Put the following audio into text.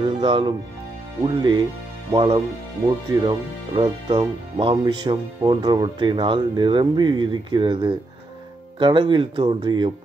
இருந்தாலும் உள்ளே மலம், மூத்திரம், இரத்தம், மாமிசம் போன்றவற்றினால் நிரம்பி இருக்கிறது. கனவில் தோன்றிய.